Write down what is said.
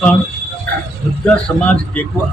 પણ બધા સમાજ.